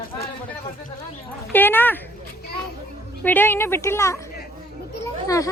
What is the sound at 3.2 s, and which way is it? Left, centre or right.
A woman's voice, centre.